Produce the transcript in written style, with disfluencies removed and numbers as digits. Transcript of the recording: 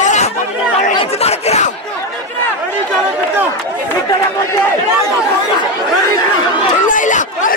ഇല്ല ഇല്ല.